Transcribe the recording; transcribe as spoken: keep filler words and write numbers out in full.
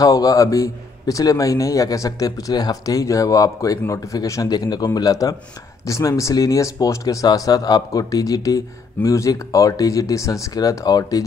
होगा अभी पिछले महीने या कह सकते हैं पिछले हफ्ते ही जो है वो आपको एक नोटिफिकेशन देखने को मिला था, जिसमें मिसलिनियस पोस्ट के साथ साथ आपको T G T music और T G T Sanskrit और टी।